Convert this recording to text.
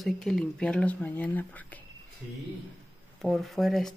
Hay que limpiarlos mañana porque Sí. por fuera.